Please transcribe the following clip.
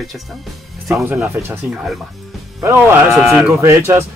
Fecha estamos? Estamos en la fecha 5. Calma. Pero bueno, son 5 fechas.